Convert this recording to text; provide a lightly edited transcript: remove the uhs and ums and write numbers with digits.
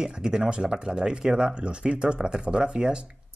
Aquí tenemos en la parte lateral izquierda los filtros para hacer fotografías.